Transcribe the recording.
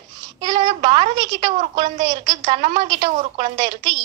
இதுல வந்து பாரதி கிட்ட ஒரு குழந்தை இருக்கு, கண்ணம்மா கிட்ட ஒரு குழந்தை இருக்கு.